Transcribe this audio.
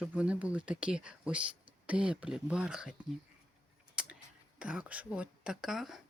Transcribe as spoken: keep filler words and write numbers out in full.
Щоб вони були такі ось теплі, бархатні. Так що от така.